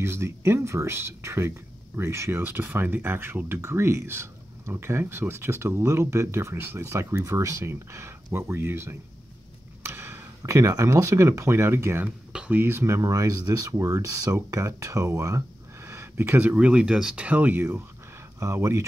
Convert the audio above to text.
Use the inverse trig ratios to find the actual degrees. Okay, so it's just a little bit different. It's like reversing what we're using. Okay, now I'm also going to point out again, please memorize this word, SOHCAHTOA, because it really does tell you what each